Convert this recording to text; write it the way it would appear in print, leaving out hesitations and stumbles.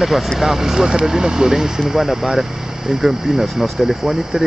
Classicarros, Rua Carolina Florence, no Guanabara, em Campinas. Nosso telefone